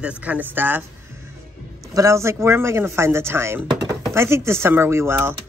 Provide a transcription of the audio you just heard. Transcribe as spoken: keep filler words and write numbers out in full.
This kind of stuff. But I was like, where am I gonna find the time? But I think this summer we will.